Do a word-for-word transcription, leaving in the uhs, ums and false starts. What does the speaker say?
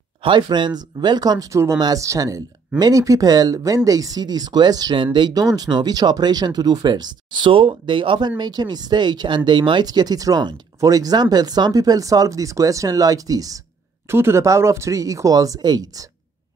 Hi friends, welcome to TurboMath channel. Many people, when they see this question, they don't know which operation to do first. So they often make a mistake and they might get it wrong. For example, some people solve this question like this. two to the power of three equals eight.